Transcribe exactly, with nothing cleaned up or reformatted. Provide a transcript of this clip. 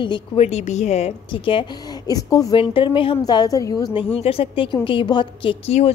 Liquid भी है, ठीक है। इसको विंटर में हम ज़्यादातर यूज़ नहीं कर सकते क्योंकि ये बहुत केकी हो।